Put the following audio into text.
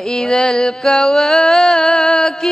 إذا الكواكب.